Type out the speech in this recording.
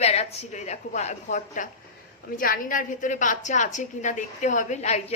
বেড়াচ্ছিল। এই দেখো ঘরটা, আমি জানি না আর ভেতরে বাচ্চা আছে কিনা, দেখতে হবে। লাইট।